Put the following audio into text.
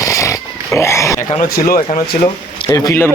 এখানেও ছিল, এখানেও ছিল। এই পিলার।